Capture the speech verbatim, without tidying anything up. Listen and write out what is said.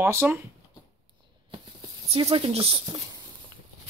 Awesome. Let's see if I can just...